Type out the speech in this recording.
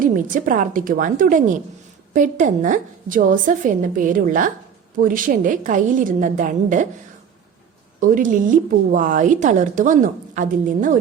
ഒരുമിച്ച് പ്രാർത്ഥിക്കുവാൻ തുടങ്ങി. പെട്ടെന്ന് ജോസഫ് എന്ന പേരുള്ള പുരുഷന്റെ കയ്യിലിരുന്ന ദണ്ഡ് ഒരു ലില്ലിപ്പൂവായി തളിർത്തു വന്നു. അതിൽ നിന്ന് ഒരു